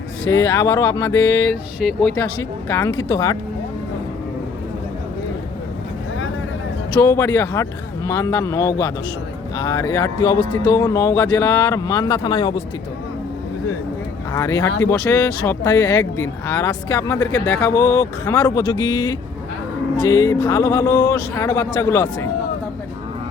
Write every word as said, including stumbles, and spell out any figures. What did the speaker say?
সে আবারও আপনাদের সে ঐতিহাসিক কাঙ্ক্ষিত হাট চৌবাড়িয়া হাট, মান্দা নওগাঁ দর্শক। আর এই হাটটি অবস্থিত নওগাঁ জেলার মান্দা থানায় অবস্থিত। আর এই হাটটি বসে সপ্তাহে একদিন। আর আজকে আপনাদেরকে দেখাবো খামার উপযোগী যে ভালো ভালো ষাঁড় বাচ্চাগুলো আছে।